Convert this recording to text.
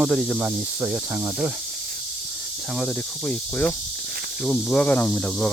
장어들이 좀 많이 있어요. 장어들이 크고 있고요. 이건 무화과 나무입니다. 무화과.